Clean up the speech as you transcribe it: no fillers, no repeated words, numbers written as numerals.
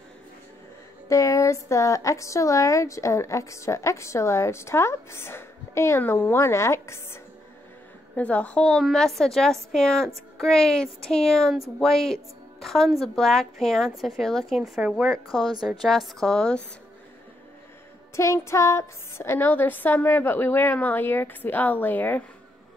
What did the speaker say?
There's the extra large and extra extra large tops and the 1X. There's a whole mess of dress pants, grays, tans, whites, tons of black pants if you're looking for work clothes or dress clothes. Tank tops, I know they're summer, but we wear them all year because we all layer.